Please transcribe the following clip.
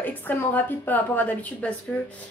Extrêmement rapide par rapport à d'habitude parce que